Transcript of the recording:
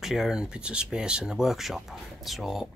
Clearing bits of space in the workshop. So.